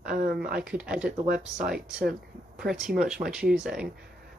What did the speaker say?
I could edit the website to pretty much my choosing.